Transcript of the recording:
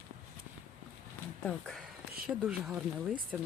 Так, ще дуже гарне листя.